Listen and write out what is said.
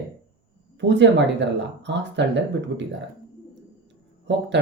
ಪೂಜೆ ಮಾಡಿದಾರಲ್ಲ, ಆ ಸ್ಥಳದಲ್ಲಿ ಬಿಟ್ಬಿಟ್ಟಿದ್ದಾರೆ. ಹೋಗ್ತಾಳೆ.